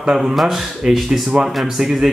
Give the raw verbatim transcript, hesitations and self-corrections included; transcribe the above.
Bunlar H T C One M sekiz.